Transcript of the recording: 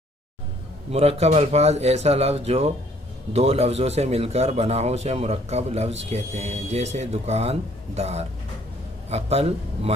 मुरक्कब अल्फाज ऐसा लफ्ज़ जो दो लफ्ज़ों से मिलकर बना हो उसे मुरक्कब लफ्ज़ कहते हैं, जैसे दुकानदार, अक्लमंद।